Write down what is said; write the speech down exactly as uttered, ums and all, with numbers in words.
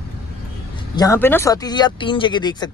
यहाँ पे ना स्वाति जी आप तीन जगह देख सकते।